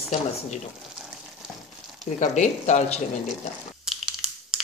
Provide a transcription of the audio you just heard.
மசிஞ்சிடும். இதுக்கு அப்படியே தாளிச்சிட வேண்டியது தான்.